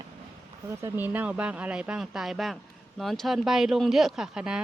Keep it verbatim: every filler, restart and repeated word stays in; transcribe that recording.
เขาก็จะมีเน่าบ้างอะไรบ้างตายบ้างหนอนชอนใบลงเยอะค่ะคะน้า